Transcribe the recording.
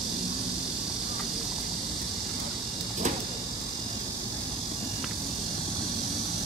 (no speech)